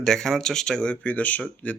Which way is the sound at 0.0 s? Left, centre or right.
Centre.